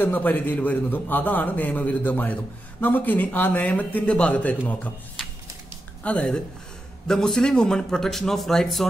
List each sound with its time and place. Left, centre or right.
0.0 s a man's voice: left
6.0 s a man's voice: centre